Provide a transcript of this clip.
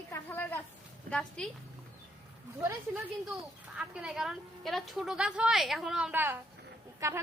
কাঁঠালের গাছটি ধরেছিল কিন্তু আটকে নাই, কারণ এটা ছোট গাছ হয়, এখনো আমরা কাঁঠাল।